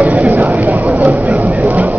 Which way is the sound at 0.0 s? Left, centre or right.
Right.